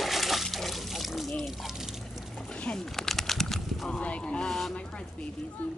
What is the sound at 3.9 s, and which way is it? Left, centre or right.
Speech, left.